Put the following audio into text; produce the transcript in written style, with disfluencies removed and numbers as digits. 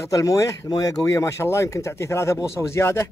المويه قوية ما شاء الله، يمكن تعطي 3 بوصه وزيادة.